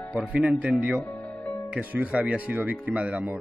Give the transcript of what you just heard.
Por fin entendió que su hija había sido víctima del amor.